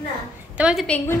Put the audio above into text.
ତମେ ଏମିତି ପେଙ୍ଗୁଇନ୍।